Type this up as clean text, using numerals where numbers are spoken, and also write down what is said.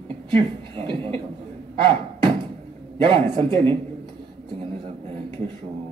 Chief. Ah. Jamani, asanteni. Tengeneza kesho.